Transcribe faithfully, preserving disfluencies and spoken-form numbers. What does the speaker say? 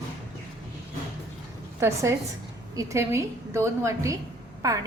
तसेच इथे मी दोन वाटी पाणी.